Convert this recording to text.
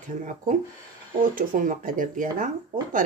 معكم وتشوفوا المقادير ديالها وطريقه.